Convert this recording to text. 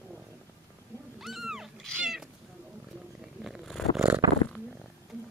Morgen zoeken de bergers verder. Ze gaan ook langs bij inwoners.